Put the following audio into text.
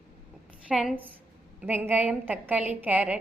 Friends, வெங்காயம், தக்காளி, carrot.